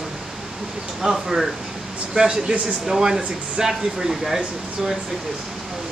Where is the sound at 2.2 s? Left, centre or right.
Centre.